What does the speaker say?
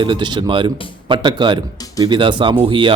മേലധ്യക്ഷന്മാരും പട്ടക്കാരും വിവിധ സാമൂഹിക.